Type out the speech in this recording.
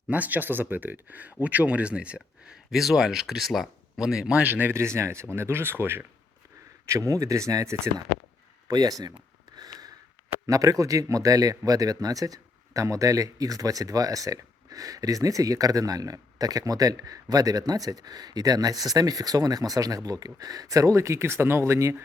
Нас часто запитують, у чому різниця? Візуально ж крісла, вони майже не відрізняються, вони дуже схожі. Чому відрізняється ціна? Пояснюємо. На прикладі моделі V19 та моделі X22 SL. Різниця є кардинальною, так як модель V19 йде на системі фіксованих масажних блоків. Це ролики, які встановлені.